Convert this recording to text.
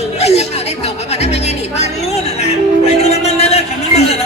จะเข้าได้เผาเขาก่อนนะแม่ยายนี่ ไปรู้น่ะนะไปอยู่น้ำมันได้เลยขันมันมาเอิ้น